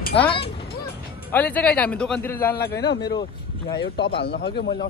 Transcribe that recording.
अहिले चाहिँ गाइज हामी दोकानतिर जान लाग्यो होइन। मेरो यहाँ यो टप हाल्न सक्यो मैले।